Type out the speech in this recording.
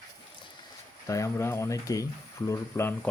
তাই আমরা অনেকেই ফ্লোর প্ল্যান।